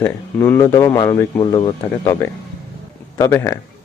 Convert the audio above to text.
ন্যূনতম মানবিক মূল্যবোধ থাকে তবে। তবে হ্যাঁ।